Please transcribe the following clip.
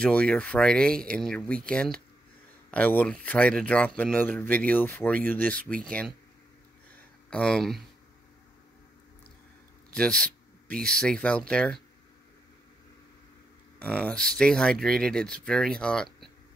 Enjoy your Friday and your weekend. I will try to drop another video for you this weekend. Just be safe out there. Stay hydrated. It's very hot.